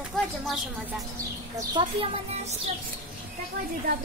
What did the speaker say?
Takođe možemo da popijemo nešto. Takođe dobro.